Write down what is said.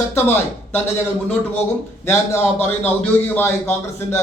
ശക്തമായി തന്നെ ഞങ്ങൾ മുന്നോട്ട് പോകും. ഞാൻ പറയുന്ന ഔദ്യോഗികമായി കോൺഗ്രസിന്റെ.